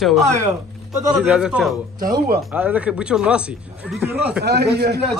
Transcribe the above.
ايوا زيد هذا تا هو. تا هو. هذاك بغيتو لراسي. بغيتو لراسي.